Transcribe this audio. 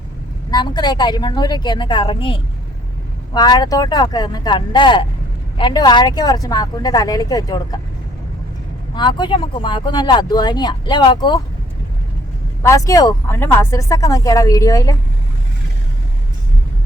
നമുക്കിതേ കരിമണ്ണൂരൊക്കെ ഒന്ന് കറങ്ങി വാഴത്തോട്ടമൊക്കെ ഒന്ന് കണ്ട് രണ്ട് വാഴയ്ക്ക് കുറച്ച് മാക്കുവിന്റെ തലയിലേക്ക് വെച്ച് കൊടുക്കാം. മാക്കു ചുമക്കും, മാക്കു നല്ല അധ്വാനിയാ അല്ലേ മാക്കു? ബാസ്കിയോ അവന്റെ മസിൽസൊക്കെ നോക്കിയാടാ വീഡിയോയില്.